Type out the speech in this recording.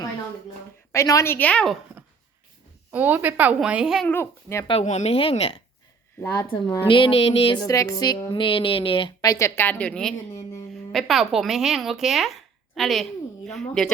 ไปนอนอีกแล้ว ไปนอนอีกแล้วโอ้ยไปเป่าหัวให้แห้งลูกเนี่ยเป่าหัวไม่แห้งเนี่ย Laat maar. นี่นี่นี่ straks นี่นี่นี่ไปจัดการเดี๋ยวนี้ Nee, nee, nee. ไปเป่าผมให้แห้งโอเคอะไร Nee, dan เดี๋ยว